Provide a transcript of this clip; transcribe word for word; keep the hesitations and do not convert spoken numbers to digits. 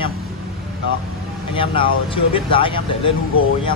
Đó, anh em nào chưa biết giá anh em để lên Google anh em.